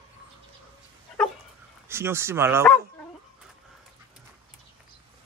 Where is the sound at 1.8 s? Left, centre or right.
Centre.